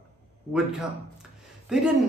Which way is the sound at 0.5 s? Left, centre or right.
Centre.